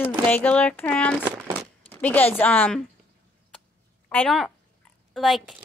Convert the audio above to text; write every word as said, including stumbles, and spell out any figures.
Regular crayons because um I don't like.